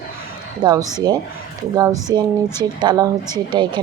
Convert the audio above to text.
গাউসিয়ায়। তো গাউসিয়ার নিচের তালা হচ্ছে এটা।